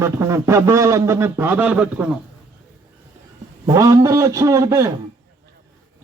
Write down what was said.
పట్టుకున్నాం, పెద్దవాళ్ళందరినీ పాదాలు పట్టుకున్నాం. మా అందరి లక్ష్యం ఒకటే.